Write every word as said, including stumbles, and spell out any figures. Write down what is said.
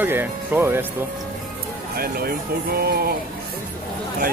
¿Qué? ¿Cómo lo ves tú? A ver, lo veo un poco.